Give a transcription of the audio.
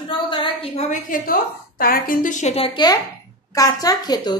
তারা কিভাবে খেত? তারা কিন্তু সেটাকে কাঁচা খেত।